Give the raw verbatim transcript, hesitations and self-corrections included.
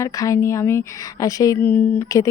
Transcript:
আর খাইনি আমি সেই খেতে।